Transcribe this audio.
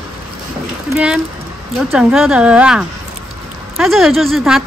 这边有整颗的蚵仔，它这个就是它。